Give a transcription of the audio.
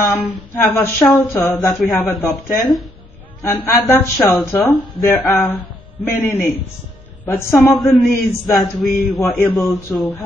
Have a shelter that we have adopted, and at that shelter there are many needs. But some of the needs that we were able to